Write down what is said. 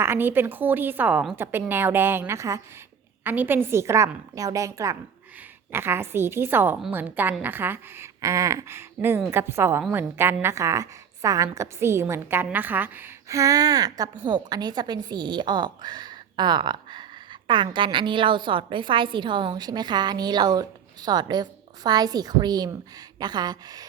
อันนี้เป็นคู่ที่2จะเป็นแนวแดงนะคะ อันนี้เป็นสีกล่ำแนวแดงกล่ำ นะคะ สีที่2เหมือนกันนะคะ1กับ2เหมือนกันนะคะ3กับ4เหมือนกันนะคะ5กับ6อันนี้จะเป็นสีออก ต่างกัน อันนี้เราสอดด้วยฝ้ายสีทองใช่ไหมคะ อันนี้เราสอดด้วยฝ้ายสีครีมนะคะ